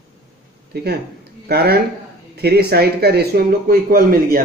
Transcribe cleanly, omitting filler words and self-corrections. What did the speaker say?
ठीक है, कारण 3 साइड का रेशियो हम लोग को इक्वल मिल गया।